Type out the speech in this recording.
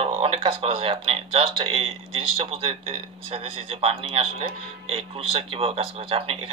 অনেক কাজ করা যায়। আপনি জাস্ট এই জিনিসটা বুঝতে চাইতেছি যে বার্নিং আসলে এই টুলসটা কিভাবে কাজ করা যায়। আপনি।